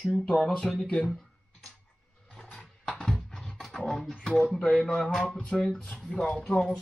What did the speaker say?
20 dollars ind igen. Om 14 dage, når jeg har betalt mit afdrag.